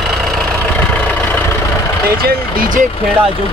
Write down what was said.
Tejal DJ Kheda जो।